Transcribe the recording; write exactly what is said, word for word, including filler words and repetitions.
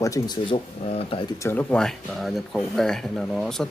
Quá trình sử dụng tại thị trường nước ngoài và nhập khẩu về nên là nó xuất.